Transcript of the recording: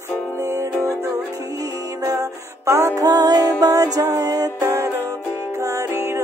ফুলের দক্ষিণা, পাখায় বাজায় তার ভিখারির।